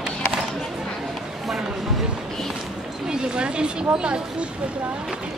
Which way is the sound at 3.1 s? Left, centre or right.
Right.